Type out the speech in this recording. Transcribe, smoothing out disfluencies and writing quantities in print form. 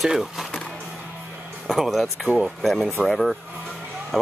Too. Oh, that's cool. Batman Forever. I've